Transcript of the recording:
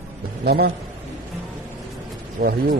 למה? Wahyu.